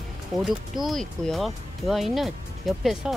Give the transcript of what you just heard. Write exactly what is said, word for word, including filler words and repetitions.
오륙도 있고요. 이 아이는 옆에서.